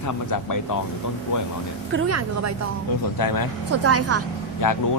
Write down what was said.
ทำมาจากใบตองหรือต้นกล้วยของเราเนี่ย คือทุกอย่างเกี่ยวกับใบตอง เออสนใจไหม สนใจค่ะ อยากรู้